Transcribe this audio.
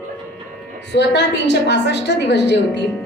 स्वतः 365 दिवस जेवतील.